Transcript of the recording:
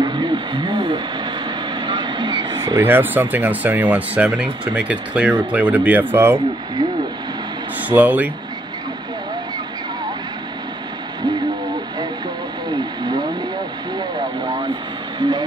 So we have something on 7170. To make it clear, we play with the BFO. Slowly.